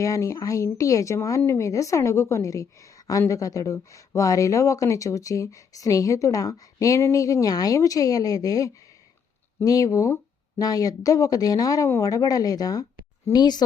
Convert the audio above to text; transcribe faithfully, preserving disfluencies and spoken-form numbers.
అని ఆ ఇంటి యజమానుని మీద సణుగుకొనిరి. అందుకతడు వారిలో ఒకని చూచి, స్నేహితుడా, నేను నీకు న్యాయము చేయలేదే? నీవు నా యొద్ద ఒక దేనారము ఒడబడలేదా? నీ